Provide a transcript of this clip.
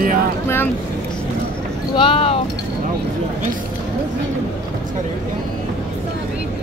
Ma'am. Wow.